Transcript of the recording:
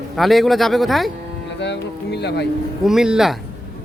তাহলে এগুলো যাবে কোথায়? কুমিল্লা ভাই। কুমিল্লা।